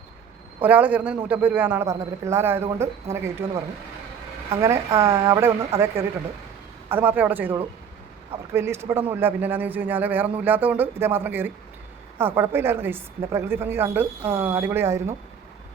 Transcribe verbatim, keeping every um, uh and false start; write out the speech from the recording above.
ഒരാൾ കയറുന്നതിന് നൂറ്റമ്പത് രൂപയാണെന്നാണ് പറഞ്ഞത്. പിന്നെ പിള്ളേരായതുകൊണ്ട് അങ്ങനെ കയറ്റുമെന്ന് പറഞ്ഞു. അങ്ങനെ അവിടെ ഒന്ന് അതേ കയറിയിട്ടുണ്ട്. അത് മാത്രമേ അവിടെ ചെയ്തോളൂ. അവർക്ക് വലിയ ഇഷ്ടപ്പെട്ടൊന്നുമില്ല. പിന്നെ എന്നാന്ന് ചോദിച്ചു കഴിഞ്ഞാൽ വേറൊന്നും ഇല്ലാത്തതുകൊണ്ട് ഇതേ മാത്രം കയറി. ആ കുഴപ്പമില്ലായിരുന്നു ഗൈസ്. പിന്നെ പ്രകൃതി ഭംഗി കണ്ട് അടിപൊളിയായിരുന്നു.